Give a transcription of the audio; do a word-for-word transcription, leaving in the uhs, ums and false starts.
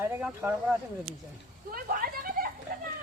বাইরে কেমন ঠাড়া করা আছে, মেরে দিয়েছে।